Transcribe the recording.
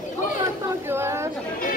Kontan ke.